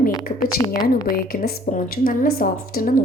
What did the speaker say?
Makeup ചെയ്യാൻ ഉപയോഗിക്കുന്ന സ്പോഞ്ചും നല്ല സോഫ്റ്റ്.